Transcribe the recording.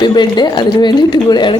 Birthday, അതിന് വേണ്ടിയിട്ടും കൂടെയാണ്.